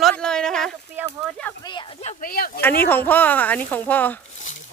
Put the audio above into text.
รถเลยนะคะ เปรี้ยวพอเที่ยวเปรี้ยวเที่ยวเปรี้ยว อันนี้ของพ่อค่ะ อันนี้ของพ่อ